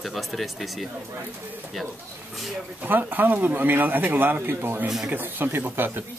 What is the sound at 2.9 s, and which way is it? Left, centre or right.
Speech, right.